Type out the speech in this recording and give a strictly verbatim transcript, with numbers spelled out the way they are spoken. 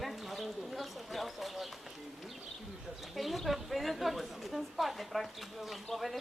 Nu o să vreau să o văd. Păi nu, că vede doar în spate, practic, mă vede.